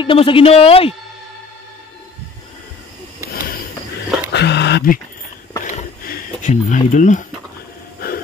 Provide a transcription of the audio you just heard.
Na mo sa Ginoo, oy. Grabe. Yan mga idol, no.